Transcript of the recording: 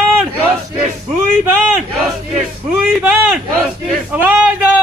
Justice! We want justice! We want justice! आवाज दो।